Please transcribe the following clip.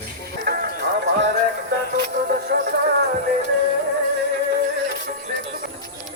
আমার একটা নতুন সকালে।